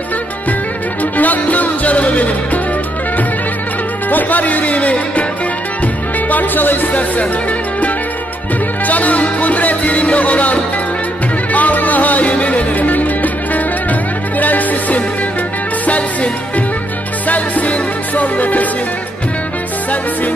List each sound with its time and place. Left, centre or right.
1.1 s music: left
4.1 s speech: left
6.3 s speech: left
8.8 s music: left